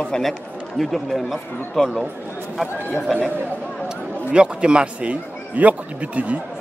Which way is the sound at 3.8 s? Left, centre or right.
Centre.